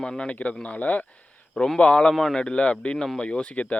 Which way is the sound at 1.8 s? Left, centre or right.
Centre.